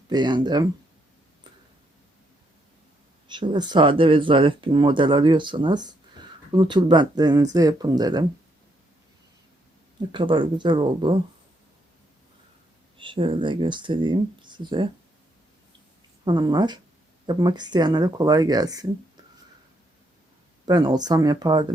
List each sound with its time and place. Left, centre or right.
0.1 s speech: centre
3.2 s speech: centre
10.1 s speech: centre
13.0 s speech: centre
16.2 s speech: centre
20.7 s speech: centre